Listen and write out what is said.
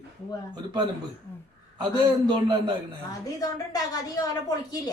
ഒരു പനമ്പ്. അത് എന്തുകൊണ്ടാ ഉണ്ടാക്കണേ? അത് ഇതുകൊണ്ട് ഉണ്ടാക്കാം. അത് ഈ ഓല പൊളിക്കില്ലേ?